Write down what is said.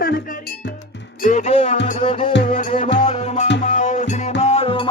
करीत. जय देव जय देव जय बाळू मामा, ओ श्री बाळू.